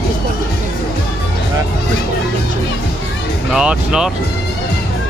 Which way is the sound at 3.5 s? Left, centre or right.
Centre.